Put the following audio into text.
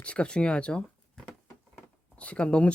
지갑 중요하죠. 지갑 너무.